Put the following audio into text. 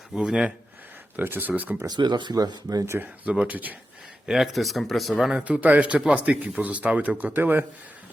Głównie to jeszcze sobie skompresuję za chwilę, będziecie zobaczyć, jak to jest skompresowane. Tutaj jeszcze plastiki pozostały tylko tyle.